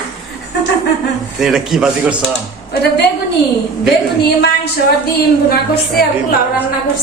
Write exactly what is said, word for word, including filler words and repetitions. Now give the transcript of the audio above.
তো এটা কি বাজি করছ? ওটা বেগুনি, বেগুনি, মাংস, ডিম ভুনা করছি আর পোলাও রান্না করছি।